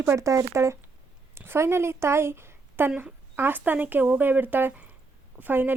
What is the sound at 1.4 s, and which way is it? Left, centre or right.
A woman's voice, right.